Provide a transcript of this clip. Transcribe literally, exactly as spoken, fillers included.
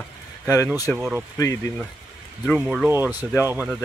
care nu se vor opri din drumul lor să dea o mână de